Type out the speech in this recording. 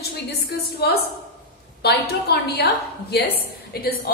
Which we discussed was mitochondria. Yes, it is.